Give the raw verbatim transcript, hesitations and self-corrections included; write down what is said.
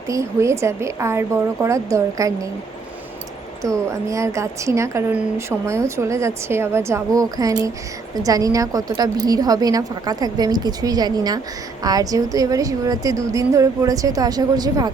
হয়ে যাবে, আর বড় করার দরকার নেই। তো আমি আর গাচ্ছি না, কারণ সময়ও চলে যাচ্ছে, আবার যাবো ওখানে, জানি না কতটা ভিড় হবে না ফাঁকা থাকবে, আমি কিছুই জানি না। আর যেহেতু এবারে শিবরাত্রি দুদিন ধরে পড়েছে, তো আশা করছি ফাঁকা।